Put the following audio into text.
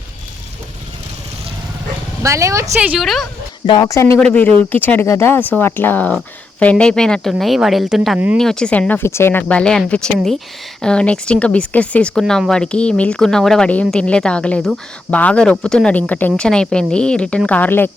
భలే వచ్చాయి చూడు. డాగ్స్ అన్నీ కూడా వీడు ఉరికిచ్చాడు కదా, సో అట్లా ఫ్రెండ్ అయిపోయినట్టున్నాయి. వాడు వెళ్తుంటే అన్నీ వచ్చి సెండ్ ఆఫ్ ఇచ్చాయి. నాకు భలే అనిపించింది. నెక్స్ట్ ఇంకా బిస్కెట్స్ తీసుకున్నాం వాడికి. మిల్క్ ఉన్నా కూడా వాడు ఏం తినలే, తాగలేదు, బాగా రొప్పుతున్నాడు. ఇంకా టెన్షన్ అయిపోయింది. రిటర్న్ కార్లో.